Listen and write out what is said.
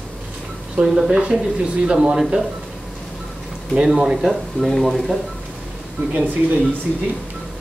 So in the patient, if you see the monitor, main monitor, you can see the ECG.